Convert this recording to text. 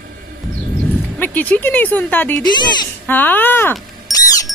मैं किसी की नहीं सुनता दीदी। हाँ।